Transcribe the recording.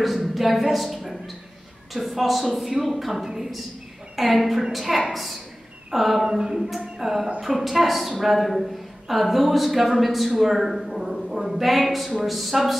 Divestment to fossil fuel companies and protects, protests rather, those governments who are, or banks who are